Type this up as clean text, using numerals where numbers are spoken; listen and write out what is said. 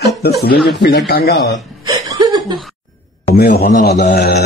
这死的就非常尴尬了。我没有黄大佬的。